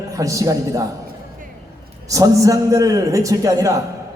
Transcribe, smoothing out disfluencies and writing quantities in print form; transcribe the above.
할 시간입니다. 선상대를 외칠 게 아니라.